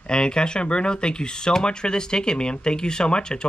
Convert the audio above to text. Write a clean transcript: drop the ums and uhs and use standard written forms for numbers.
And Castro and Burno, thank you so much for this ticket, man. Thank you so much. I told